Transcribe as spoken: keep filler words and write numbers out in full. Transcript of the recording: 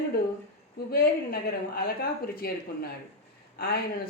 కుబేరుని నగరం అలకాపురి చేరుకున్నాడు. ఆయనను.